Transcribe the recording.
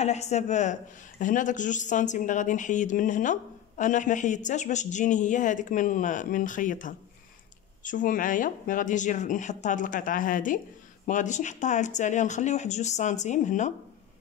على حساب هنا داك 2 سنتيم اللي غادي نحيد من هنا، أنا ما حيدتهاش باش تجيني هي هذيك من نخيطها. شوفوا معايا ملي غادي نجي نحط هاد القطعة هادي، ما غاديش نحطها على التالي، نخلي واحد 2 سنتيم هنا.